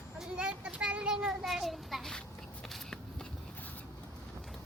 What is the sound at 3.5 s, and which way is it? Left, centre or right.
Vehicle, left.